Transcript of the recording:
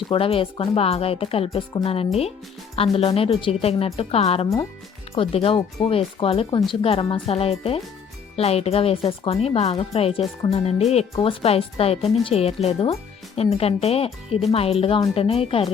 కూడా వేసుకొని బాగా అయితే కలిపేసుకున్నానండి. అందులోనే రుచికి తగినట్టు కారము, కొద్దిగా ఉప్పు వేసుకోవాలి. కొంచెం గరం మసాలా అయితే లైట్గా వేసేసుకొని బాగా ఫ్రై చేసుకున్నానండి. ఎక్కువ స్పైస్తో అయితే నేను చేయట్లేదు, ఎందుకంటే ఇది మైల్డ్గా ఉంటేనే కర్రీ.